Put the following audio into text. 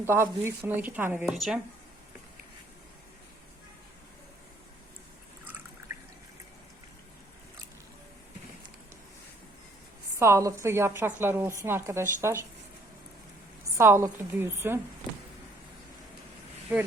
Daha büyük, buna iki tane vereceğim. Sağlıklı yapraklar olsun arkadaşlar. Sağlıklı büyüsün. Böyle.